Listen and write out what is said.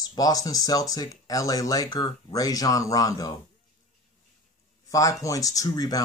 Boston Celtic, LA Laker, Rajon Rondo. 5 points, 2 rebounds.